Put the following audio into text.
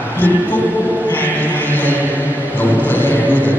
9 phút 22 giây, đủ thời gian quy định.